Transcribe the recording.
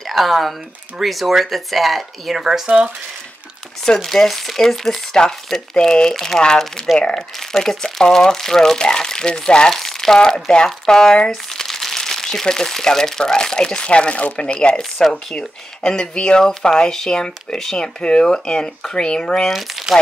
resort that's at Universal. So this is the stuff that they have there. Like, it's all throwback. The Zest bath bars. She put this together for us. I just haven't opened it yet. It's so cute. And the VO5 shampoo and cream rinse.